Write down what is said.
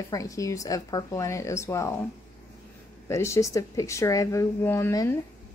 Different hues of purple in it as well. But it's just a picture of a woman.